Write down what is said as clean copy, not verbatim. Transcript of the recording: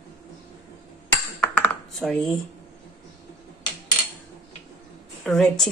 Sorry, red chili.